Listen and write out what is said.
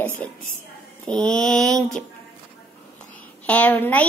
Like this. Thank you. Have a nice.